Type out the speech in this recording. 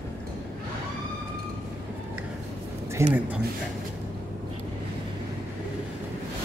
Payment point.